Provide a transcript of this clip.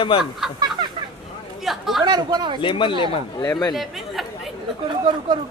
Lemon. रुको ना, रुको ना। Lemon, lemon. Lemon. रुको रुको रुको रुको।